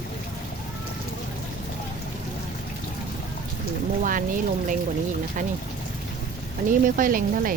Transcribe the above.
เมื่อวานนี้ลมแรงกว่านี้อีกนะคะนี่ วันนี้ไม่ค่อยแรงเท่าไหร่